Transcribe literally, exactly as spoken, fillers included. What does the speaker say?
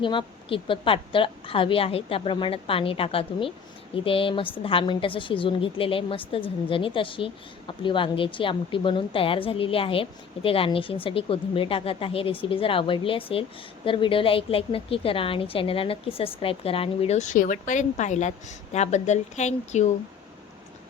किंवा कितपत पातळ हवी आहे त्या प्रमाणात पाणी टाका तुम्ही. इथे मस्त दहा मिनटं असं शिजवून घेतलेलं आहे. मस्त झणझणीत अशी आपली वांग्याची आमटी बनवून तयार झालेली आहे. इथे गार्निशिंगसाठी कोथिंबीर टाकत आहे. रेसिपी जर आवडली असेल तर व्हिडिओला एक लाईक नक्की करा आणि चॅनलला नक्की सबस्क्राईब करा आणि व्हिडिओ शेवटपर्यंत पाहिलात त्याबद्दल thank you.